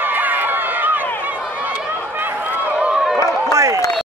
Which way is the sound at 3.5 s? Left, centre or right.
Right.